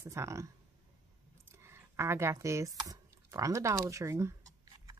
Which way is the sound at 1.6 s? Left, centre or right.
Right.